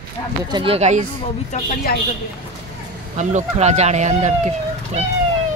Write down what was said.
तो चलिए गाइस, हम लोग थोड़ा जा रहे हैं अंदर की तरफ।